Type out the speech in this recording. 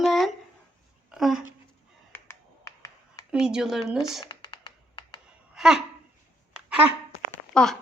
Hemen videolarınız. Heh. Heh. Bak.